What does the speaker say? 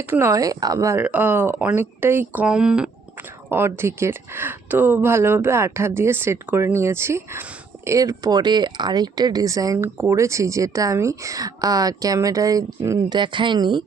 নয়, আবার অনেকটাই কম অর্ধেকের। তো ভালোভাবে আঠা দিয়ে সেট করে নিয়েছি। এরপরে আরেকটা ডিজাইন করেছি, যেটা আমি ক্যামেরায় দেখাইনি।